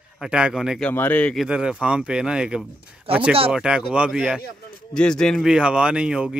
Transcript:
Attack होने के। हमारे एक इधर फार्म पे ना एक बच्चे को अटैक हुआ भी है। जिस दिन भी हवा नहीं होगी।